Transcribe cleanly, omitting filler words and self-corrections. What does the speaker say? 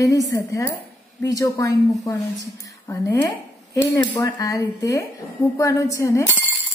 એની સાથે બીજો કોઈન મૂકવાનો છે અને એને પણ આ રીતે મૂકવાનું છે અને.